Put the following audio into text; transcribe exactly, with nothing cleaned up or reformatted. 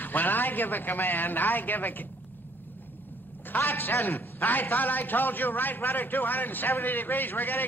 When I give a command, I give a... Coxswain! I thought I told you right rudder two hundred seventy degrees. We're getting...